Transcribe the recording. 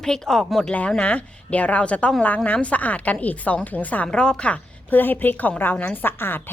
พริกออกหมดแล้วนะ เดี๋ยวเราจะต้องล้างน้ำสะอาดกันอีก 2-3 รอบค่ะ เพื่อให้พริกของเรานั้นสะอาด